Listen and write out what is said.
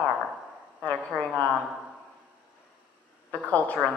That are carrying on the culture and